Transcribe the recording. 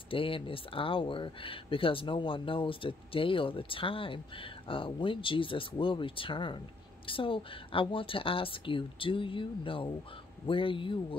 Day and this hour, because no one knows the day or the time when Jesus will return. So I want to ask you, do you know where you will